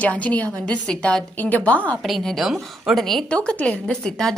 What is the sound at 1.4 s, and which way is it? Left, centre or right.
Speech, left.